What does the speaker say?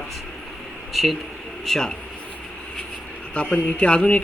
5/4. आता आपण इथे अजून एक.